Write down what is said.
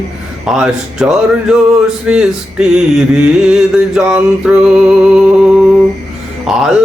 আশ্চর্য সৃষ্টি হৃদযন্ত্র।